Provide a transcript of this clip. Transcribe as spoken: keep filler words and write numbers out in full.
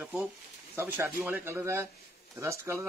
देखो सब शादियों वाले कलर है, रस्ट कलर।